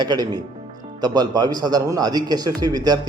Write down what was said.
Academy. तब्बल 22,000हून अधिक यशस्वी विद्यार्थी.